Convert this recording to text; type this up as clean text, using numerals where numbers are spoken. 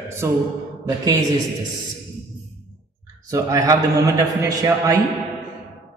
So the case is this. So I have the moment of inertia I.